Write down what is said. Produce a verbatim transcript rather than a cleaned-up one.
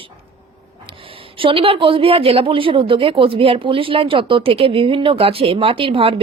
শনিবার কোচবিহার জেলা পুলিশের উদ্যোগে কোচবিহার পুলিশ লাইন চত্বর থেকে বিভিন্ন গাছে মাটির ভাঁড়।